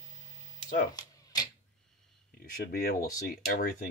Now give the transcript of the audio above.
So, you should be able to see everything.